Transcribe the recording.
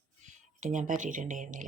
ഇത് ഞാൻ പറ്റിയിട്ടുണ്ടായിരുന്നില്ല.